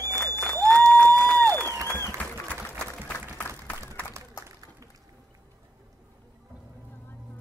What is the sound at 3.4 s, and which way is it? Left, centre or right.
Applause, left.